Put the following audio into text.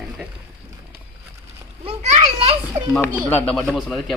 అంటే మా బుడ్డడు అడ్డం అడ్డం వస్తున్నది.